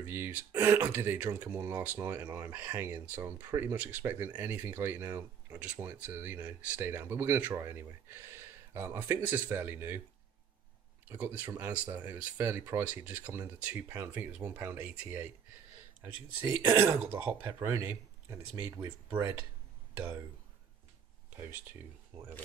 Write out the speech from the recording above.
Reviews. I did a drunken one last night and I'm hanging, so I'm pretty much expecting anything I eat now. I just want it to, you know, stay down, but we're going to try anyway. I think this is fairly new. I got this from Asda. It was fairly pricey, just coming under £2. I think it was £1.88. As you can see, I got the hot pepperoni and it's made with bread dough, opposed to whatever.